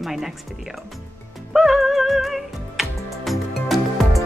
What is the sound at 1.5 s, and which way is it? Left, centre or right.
Music, centre.